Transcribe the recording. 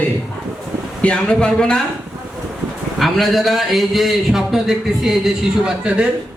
কি আমরা পারবো না? আমরা যারা এই যে স্বপ্ন দেখতেছি, এই যে শিশু বাচ্চাদের।